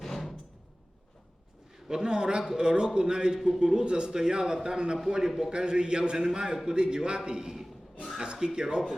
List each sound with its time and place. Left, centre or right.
1.9 s a man's voice: right